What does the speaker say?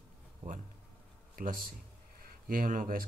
1 plus c। ये हम लोगों का।